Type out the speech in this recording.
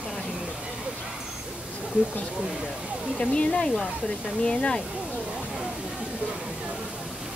すっごい賢いんだよ。みーちゃん見えないわ。それじゃ見えない。